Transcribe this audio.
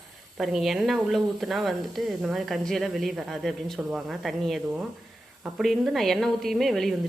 பாருங்கள், எண்ணெய் உள்ளே ஊற்றுனா வந்துட்டு இந்த மாதிரி கஞ்சியெல்லாம் வெளியே வராது அப்படின்னு சொல்லுவாங்க, தண்ணி எதுவும். அப்படி இருந்து நான் எண்ணெய் ஊற்றியுமே வெளியே வந்து.